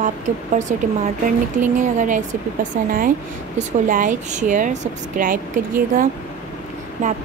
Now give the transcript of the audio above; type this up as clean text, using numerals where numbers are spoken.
आपके ऊपर से टमाटर निकलेंगे। अगर रेसिपी पसंद आए तो इसको like, share, subscribe करिएगा। मैं।